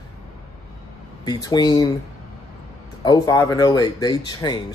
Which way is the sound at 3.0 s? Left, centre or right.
Centre.